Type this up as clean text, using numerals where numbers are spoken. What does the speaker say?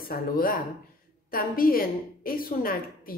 Saludar también es una actitud.